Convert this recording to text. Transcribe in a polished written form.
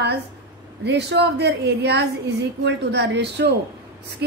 Ratio of their areas is equal to the ratio.